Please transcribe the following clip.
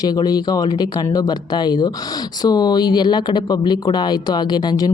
ಈಗ ಆಲ್ರೆಡಿ ಕಂಡು ಬರ್ತಾ ಇದು. ಸೊ ಇದೆಲ್ಲ ಕಡೆ ಪಬ್ಲಿಕ್ ಕೂಡ ಆಯಿತು. ಹಾಗೆ.